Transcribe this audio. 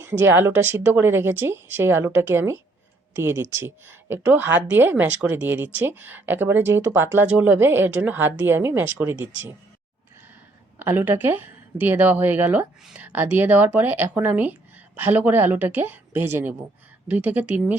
যে আলুটা সিদ্ধ করে রেখেছি সেই আলুটাকে আমি দিয়ে দিচ্ছি। একটু হাত দিয়ে ম্যাশ করে দিয়ে দিচ্ছি। একেবারে যেহেতু পাতলা ঝোল হবে এর জন্য হাত দিয়ে আমি ম্যাশ করে দিচ্ছি। আলুটাকে দিয়ে দেওয়া হয়ে গেল। আর দিয়ে দেওয়ার পরে এখন আমি ভালো করে আলুটাকে ভেজে নেব। 2 থেকে 3 মিনিট।